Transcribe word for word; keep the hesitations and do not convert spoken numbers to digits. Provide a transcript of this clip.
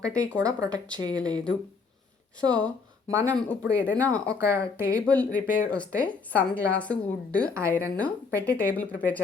ఒకటి కూడా ప్రొటెక్ట్ చేయలేదు. సో మనం ఇప్పుడు ఏదైనా ఒక టేబుల్ రిపేర్ వస్తే sun glass, would, iron పెట్టి టేబుల్ ప్రిపేర్.